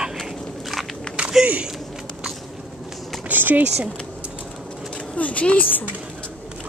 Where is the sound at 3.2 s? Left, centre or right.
Right.